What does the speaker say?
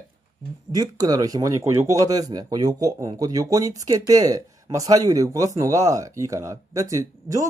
リュックなど紐にこう横型ですね。こう横、うん、こう横につけて、まあ、左右で動かすのがいいかな。だって、上